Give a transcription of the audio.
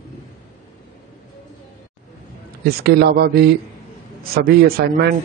इसके अलावा भी सभी असाइनमेंट।